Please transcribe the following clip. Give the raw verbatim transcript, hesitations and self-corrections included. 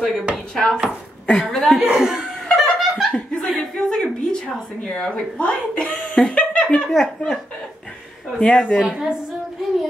Like a beach house. Remember that? He's like, it feels like a beach house in here. I was like, what? Yeah, it did. Has his own opinion.